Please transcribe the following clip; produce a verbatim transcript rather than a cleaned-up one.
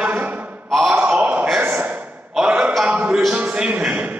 है, आर और एस, और अगर कॉन्फ़िगरेशन सेम है।